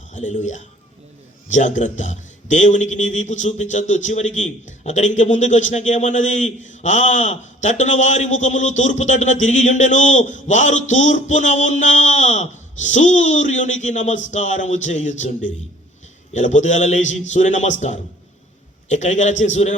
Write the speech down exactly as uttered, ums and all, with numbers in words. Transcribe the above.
హల్లెలూయా. జాగ్రత్త, దేవునికి నీ వీపు చూపించొద్దు. చివరికి అక్కడ ఇంక ముందుకు వచ్చినాక ఏమన్నది? ఆ తట్టున వారి ముఖములు తూర్పు తట్టున తిరిగి ఉండెను, వారు తూర్పున ఉన్న సూర్యునికి నమస్కారము చేయుచుండిరి. ఇలా పొద్దుగాల లేచి సూర్య నమస్కారం. ఎక్కడికి వెళ్ళొచ్చింది సూర్య?